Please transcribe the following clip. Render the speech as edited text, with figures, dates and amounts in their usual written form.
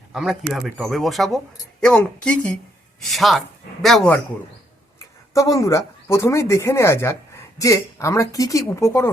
আমরা কিভাবে টবে বসাবো এবং কি কি সার ব্যবহার করব। তো বন্ধুরা, প্রথমেই দেখে নেওয়া যাক যে আমরা কি কি উপকরণ।